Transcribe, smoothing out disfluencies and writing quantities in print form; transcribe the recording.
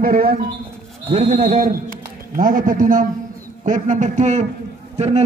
Number 1 Virudhunagar Nagapattinam, court number 2 Tirunelveli.